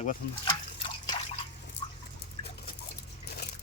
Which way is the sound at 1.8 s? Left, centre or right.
Centre.